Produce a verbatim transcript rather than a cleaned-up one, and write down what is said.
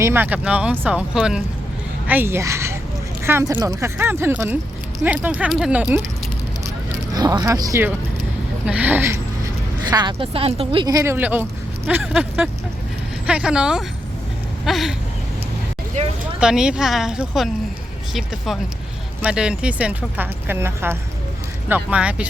นี่มากับน้องสองคน ไอ้ยาข้ามถนนค่ะ ข้ามถนน แม่ต้องข้ามถนนอ๋อห้ามคิวนะขาก็สั้นต้องวิ่งให้เร็วๆ ให้ค่ะน้อง ตอนนี้พาทุกคน keep the phone มาเดินที่เซ็นทรัลพาร์คกันนะคะ ดอกไม้ไป